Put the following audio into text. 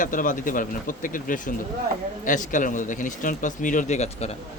আপনারা বাদ দিতে পারবেন না। প্রত্যেকটা ড্রেস সুন্দর। অ্যাশ কালারের মধ্যে দেখেন, stone plus mirror দিয়ে কাজ করা।